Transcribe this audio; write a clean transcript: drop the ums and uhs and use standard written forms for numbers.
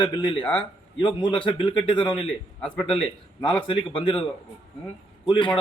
Bill ಇಲ್ಲಿ. ಇವಾಗ 3 lakh bill ಕಟ್ಟಿದ್ದಾನೆ ಅವನಿಲ್ಲಿ ಹಾಸ್ಪಿಟಲ್ಲಿ. 4 ಸಲಿಗೆ ಬಂದಿರೋದು. ಕೂಲಿ ಮಾಡೋ.